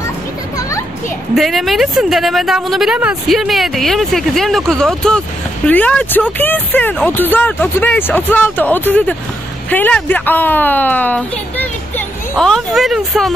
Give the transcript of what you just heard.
Basket atamam ki. Denemelisin. Denemeden bunu bilemez. 27, 28, 29, 30. Rüya çok iyisin. 34, 35, 36, 37. Helal. Bir, aa. Aferin sana.